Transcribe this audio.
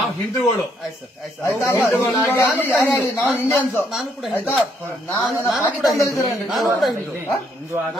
ಹಿಂದೂಗಳು. ಆಯ್ತು ಸರ್, ಆಯ್ತು ಸರ್. ಆಯ್ತಾ? ನಾವು ಇಂಡಿಯನ್ಸ್. ನಾನು ಕೂಡ ಹಿಂದೂ. ಆಯ್ತಾ? ನಾನು ಪಾಕಿಸ್ತಾನದಲ್ಲಿ ಇದ್ದೀರೇನ್ರಿ? ನಾನು ಕೂಡ ಹಿಂದೂ. ಹಿಂದೂ.